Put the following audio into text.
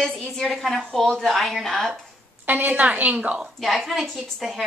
It's easier to kind of hold the iron up. And in that angle. Yeah, it kind of keeps the hair.